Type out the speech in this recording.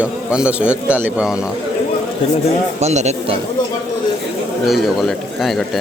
1541 ભાવનો. 1541. જોઈ low quality, કાંઈ ઘટે.